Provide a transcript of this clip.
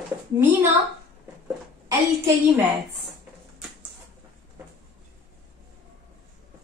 من الكلمات.